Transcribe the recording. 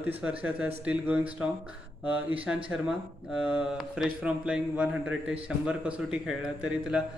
30 वर्षाचा, still going strong. Ishant Sharma, fresh from playing 100 Test, 100 कसोटी खेळला तरी त्याला.